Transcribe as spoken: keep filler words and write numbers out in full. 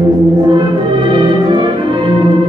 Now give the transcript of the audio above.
(no speech)